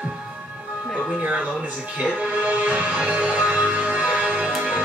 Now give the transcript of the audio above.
But when you're alone as a kid.